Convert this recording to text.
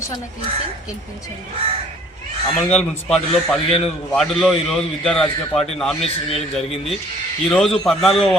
కేసి గెలిపించండి. అమన్గల్ మున్సిపాలిటీలో 15 వార్డుల్లో ఈరోజు విద్యా రాజకీయ పార్టీ నామినేషన్ వేయడం జరిగింది. ఈరోజు 14వ.